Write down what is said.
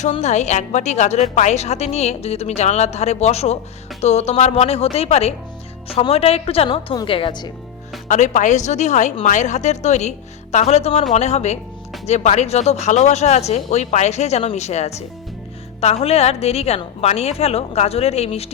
সন্ধ্যায় এক বাটি গাজরের পায়েস হাতে নিয়ে যদি তুমি জানালার ধারে বসো, তো তোমার মনে হতেই পারে সময়টা একটু যেন থমকে গেছে। আর ওই পায়েস যদি হয় মায়ের হাতের তৈরি, তাহলে তোমার মনে হবে যে বাড়ির যত ভালোবাসা আছে ওই পায়েসেই যেন মিশে আছে। তাহলে আর দেরি কেন, বানিয়ে ফেলো গাজরের এই মিষ্টি।